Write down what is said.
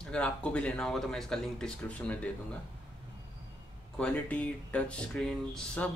अगर आपको भी लेना होगा तो मैं इसका लिंक डिस्क्रिप्शन में दे दूंगा। Quality, touch screen सब।